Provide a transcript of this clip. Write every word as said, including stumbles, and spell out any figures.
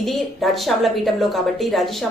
ఇది రాజశ్యామల పీఠంలో కాబట్టి రాజశ్యామల.